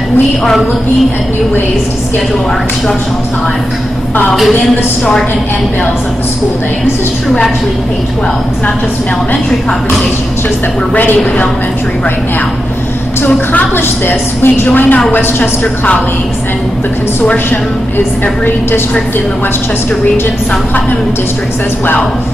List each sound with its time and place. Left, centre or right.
13.2 s a woman's voice: left
14.7 s speech: left
18.2 s speech: left